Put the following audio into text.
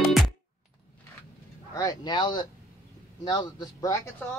Alright, now that this bracket's off,